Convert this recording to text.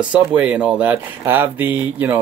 Subway and all that. I have the,